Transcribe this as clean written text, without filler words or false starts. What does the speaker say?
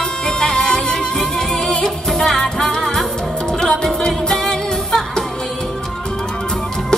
แต่ยืนคิดจะกล้าถามกลัวเป็นปืนเป็นไฟ